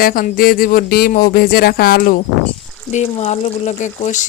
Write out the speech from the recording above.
এখন দিয়ে দিব ডিম ও ভেজে রাখা আলু। ডিম ও আলুগুলোকে কষিয়ে।